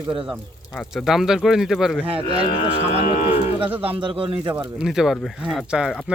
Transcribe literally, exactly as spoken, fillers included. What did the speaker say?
করে দাম। আচ্ছা, দাম দর করে নিতে পারবে। হ্যাঁ, তো এর ভিতর সামান্য একটু সুযোগ আছে, দাম দর করে নিতে পারবে। নিতে পারবে। হ্যাঁ। আচ্ছা, আপনার।